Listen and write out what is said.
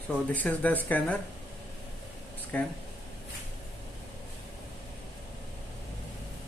So this is the scanner. Scan.